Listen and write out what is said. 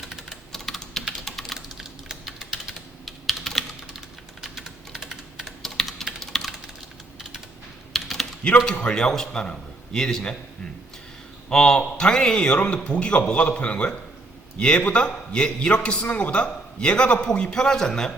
이렇게 관리하고 싶다는 거예요. 이해되시나요? 당연히 여러분들 보기가 뭐가 더 편한 거예요? 얘보다 얘 이렇게 쓰는 것보다 얘가 더 보기 편하지 않나요?